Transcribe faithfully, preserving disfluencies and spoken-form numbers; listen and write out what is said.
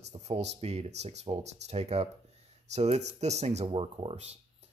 It's the full speed at six volts, it's take up. So it's, this thing's a workhorse.